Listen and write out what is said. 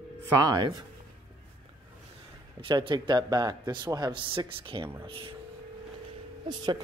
Five. Actually, I take that back. This will have six cameras. Let's check